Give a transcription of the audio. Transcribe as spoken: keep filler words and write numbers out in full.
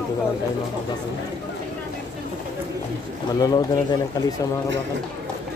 Dito na lang tayo mga kabakal. Manonood na lang tayo ng kalisa mga kabakal.